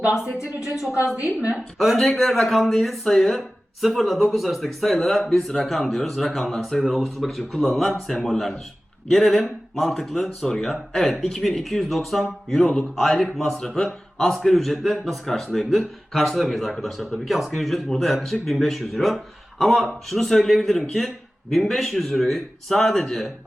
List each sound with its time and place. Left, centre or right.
0.3 s a woman's voice: left
1.4 s a woman's voice: right
1.8 s speech: centre